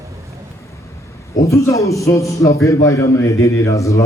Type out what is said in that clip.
30 Ağustos Zafer Bayramı nedeniyle hazırlanan.